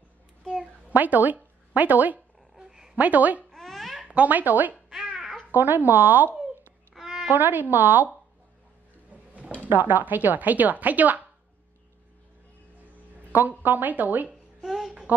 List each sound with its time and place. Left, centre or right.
0.8 s speech: right
2.6 s a sound: centre
3.0 s speech: right
3.5 s babbling: centre
4.3 s a woman's voice: right
7.0 s a sound: centre
7.2 s a woman's voice: right
9.1 s drawer open or close: right
9.8 s a woman's voice: right
13.3 s a woman's voice: right